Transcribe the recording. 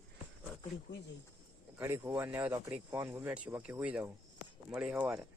ઘડી હુઈ જઈ. ઘડીક હોવાને આવે તો ઘડીક ફોન ઘુમેટશું, બાકી હુઈ જાવ. મળી સવારે.